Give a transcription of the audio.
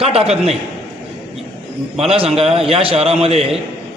का टाकत नाही? मला सांगा, या शहरामध्ये.